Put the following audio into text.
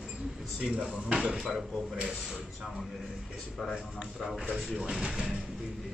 Il sindaco non per fare un congresso, diciamo che si farà in un'altra occasione, quindi.